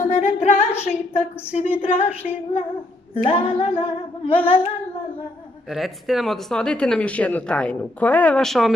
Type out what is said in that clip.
Mene traži, tako si mi traži, la, la, la, la, la, la, la, la. Recite nam, odnosno odajte nam još jednu tajnu. Koja je vaša